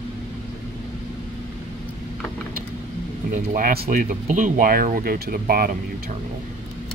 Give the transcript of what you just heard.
And then lastly, the blue wire will go to the bottom U terminal.